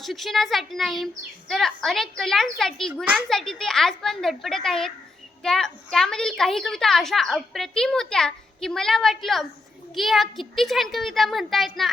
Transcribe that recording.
शिक्षणासाठी नाही तर अनेक कलांसाठी, गुणांसाठी ते आज पण धडपडत आहेत. त्यामधील काही कविता अशा अप्रतिम होत्या की मला वाटलं की ह्या किती छान कविता म्हणतायत ना.